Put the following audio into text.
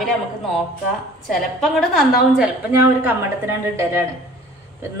നമുക്ക് നോക്കാം, ചിലപ്പോൾ അങ്ങോട്ട് നന്നാവും, ചിലപ്പോൾ ഞാൻ ഒരു കമ്മടത്തിനാണ്ട് ഇടലാണ്. ഇന്ന്.